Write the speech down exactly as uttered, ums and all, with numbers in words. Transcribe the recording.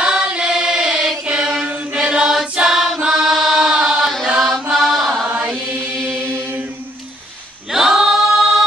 הלחם ולא צמא למים. לא.